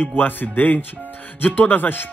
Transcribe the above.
Acidente, de todas as